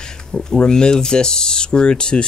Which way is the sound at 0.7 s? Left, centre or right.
Centre.